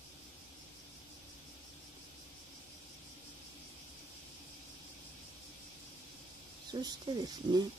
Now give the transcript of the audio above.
そしてですね、